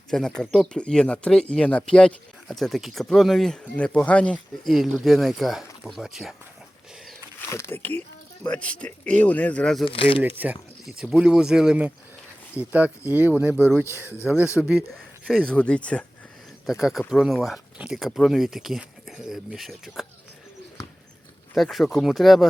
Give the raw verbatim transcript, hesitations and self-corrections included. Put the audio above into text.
Це на картоплю, є на три, є на п'ять. А це такі капронові, непогані. І людина, яка побачить от такі, бачите, і вони зразу дивляться. І цибулю возили ми, і так, і вони беруть, взяли собі, ще й згодиться така капронова, капроновий такий е, мішечок. Так що кому треба,